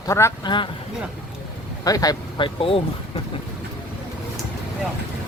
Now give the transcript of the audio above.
ทะลักนะฮะ เฮ้ยไข่ปู